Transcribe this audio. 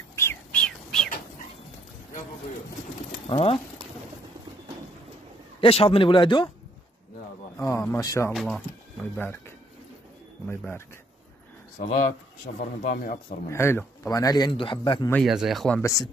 إيش هذا من أولاده؟ لا. ما شاء الله، الله يبارك الله يبارك. صداك شفر نظامي أكثر منه. حلو. طبعا علي عنده حبات مميزة يا اخوان، بس.